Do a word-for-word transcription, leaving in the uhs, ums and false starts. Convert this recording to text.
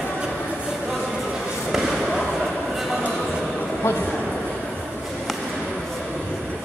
Chodź.